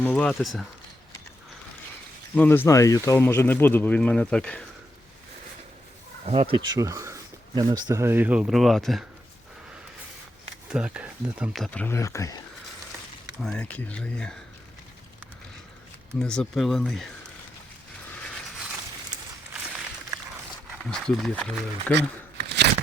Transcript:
Формуватися. Ну, не знаю, ютал може не буду, бо він мене так гатить, що я не встигаю його обривати. Так, де там та прививка є? А який вже є незапилений. Ось тут є прививка.